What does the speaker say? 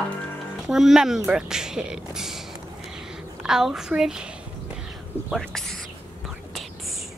Remember, kids, Alfred works for tips.